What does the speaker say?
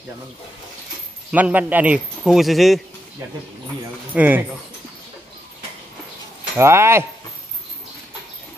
มันอันนี้คู่ซื่อๆ อยากจะนี่แล้ว เออ เฮ้ย